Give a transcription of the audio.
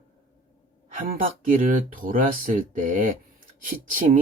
한 바퀴를 돌았을 때 시침이